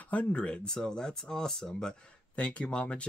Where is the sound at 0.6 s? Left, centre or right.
Centre.